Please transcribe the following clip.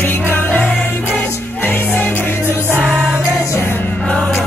Speak our language. They say we're too savage. Yeah, no.